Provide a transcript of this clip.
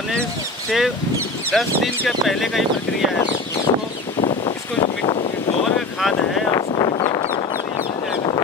से 10 दिन के पहले का ही प्रक्रिया है। इसको गोबर का खाद है और इसको मिट्टी में ये मिल जाएगा।